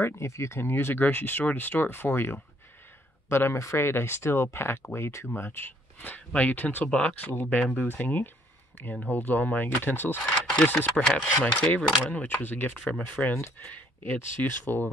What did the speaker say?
If you can use a grocery store to store it for you. But I'm afraid I still pack way too much. My utensil box, a little bamboo thingy, and holds all my utensils. This is perhaps my favorite one, which was a gift from a friend. It's useful.